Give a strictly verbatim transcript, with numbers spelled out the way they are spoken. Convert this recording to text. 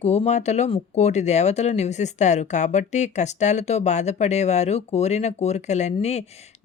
గోమాతలో ముక్కోటి దేవతలు నివసిస్తారు. కాబట్టి కష్టాలతో బాధపడేవారు కోరిన కోరికలన్నీ.